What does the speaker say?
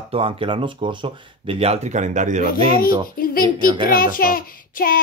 Anche l'anno scorso degli altri calendari dell'avvento. Il 23 c'è.